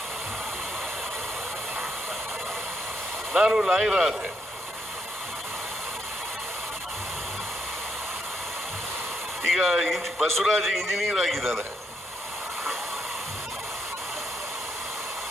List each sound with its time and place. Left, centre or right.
3.3 s speech: centre
9.5 s a man's voice: centre